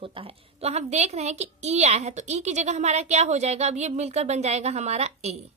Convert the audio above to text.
होता है। तो हम देख रहे हैं कि ई आया है तो ई की जगह हमारा क्या हो जाएगा, अब ये मिलकर बन जाएगा हमारा ए।